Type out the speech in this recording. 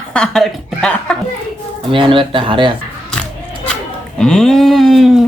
আরেকটা। আমি এখানে একটা হারে আছি।